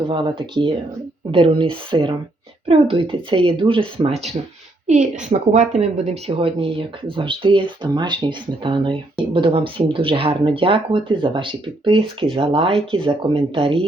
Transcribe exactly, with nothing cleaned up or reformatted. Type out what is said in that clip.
Готувала такі деруни з сиром. Приготуйте, це є дуже смачно. І смакувати ми будемо сьогодні, як завжди, з домашньою сметаною. І буду вам всім дуже гарно дякувати за ваші підписки, за лайки, за коментарі.